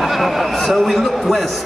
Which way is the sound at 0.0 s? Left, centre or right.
Centre.